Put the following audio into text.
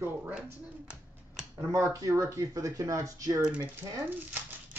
Rantanen. And a marquee rookie for the Canucks, Jared McCann.